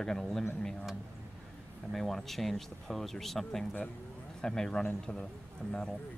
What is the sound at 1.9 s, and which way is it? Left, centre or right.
Speech, centre.